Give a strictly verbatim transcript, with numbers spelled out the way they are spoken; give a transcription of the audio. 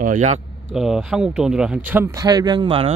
어, 약 어, 한국 돈으로 한 천팔백만 원.